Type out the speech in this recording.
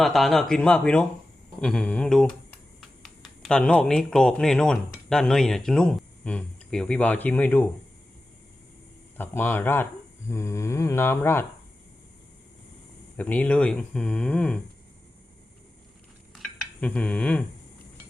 น้าตาน่ากินมากพี่น้อง ดู ด้านนอกนี้กรอบแน่นอน ด้านในเนี่ยจะนุ่มเดี๋ยวพี่บ่าวชิมให้ดู ตักมาราด น้ำราด แบบนี้เลย